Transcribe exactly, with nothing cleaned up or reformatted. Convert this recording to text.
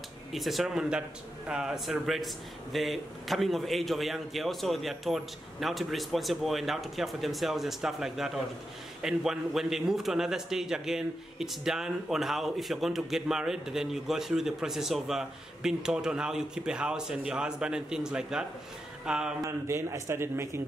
It's a ceremony that uh, celebrates the coming of age of a young girl, so they are taught now to be responsible and how to care for themselves and stuff like that. And when, when they move to another stage again, it's done on how, if you're going to get married, then you go through the process of uh, being taught on how you keep a house and your husband and things like that. Um, and then I started making.